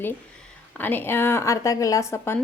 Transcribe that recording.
आणि अर्धा ग्लास आपण.